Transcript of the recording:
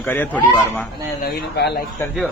કરીએ થોડી વારમાં. અને રવિને લાઈક કરજો.